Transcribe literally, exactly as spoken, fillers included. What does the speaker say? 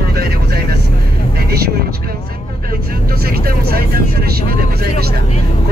台でございます。にじゅうよじかんさん交代ずっと石炭を採炭する島でございました。